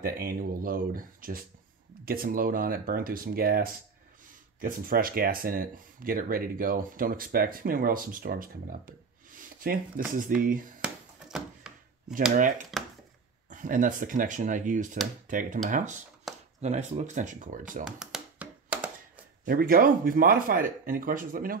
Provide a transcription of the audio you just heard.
The annual load, just get some load on it, burn through some gas, get some fresh gas in it, get it ready to go. Don't expect, I mean, we're all some storms coming up, but so yeah, this is the Generac, and that's the connection I use to tag it to my house. With a nice little extension cord. So there we go. We've modified it. Any questions, let me know.